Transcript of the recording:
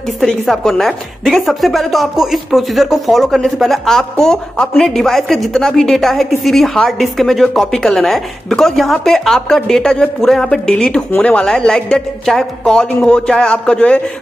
किस तरीके से आपको करना है। देखिए सबसे पहले तो आपको इस प्रोसीजर को फॉलो करने से पहले आपको अपने डिवाइस का जितना भी डेटा है किसी भी हार्ड डिस्क में जो है कॉपी कर लेना है, because यहाँ पे आपका डेटा जो है पूरा यहाँ पे डिलीट होने वाला है। लाइक that चाहे कॉलिंग हो, चाहे आपका जो है